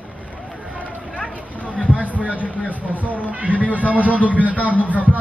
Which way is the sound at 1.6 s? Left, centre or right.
Left.